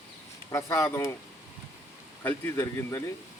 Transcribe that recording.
ప్రసాదం కల్తీ జరిగిందని.